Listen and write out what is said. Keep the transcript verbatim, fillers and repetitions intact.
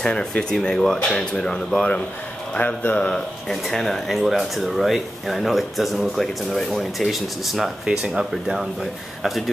ten or fifty megawatt transmitter on the bottom. I have the antenna angled out to the right, and I know it doesn't look like it's in the right orientation, so it's not facing up or down, but after doing